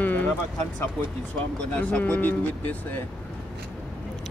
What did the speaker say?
The rubber can't support it, so I'm gonna support it with this.